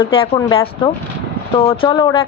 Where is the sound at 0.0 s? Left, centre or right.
Left.